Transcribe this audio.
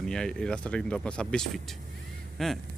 এই রাস্তাটা কিন্তু আপনার 26 ফিট। হ্যাঁ।